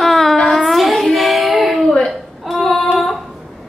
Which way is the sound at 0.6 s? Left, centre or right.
Centre.